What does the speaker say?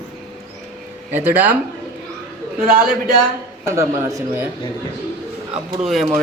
ఎత్తుడాం నువ్వు రాలే బిడ్డ రమ్మన్నారు సినిమా. అప్పుడు ఏమో.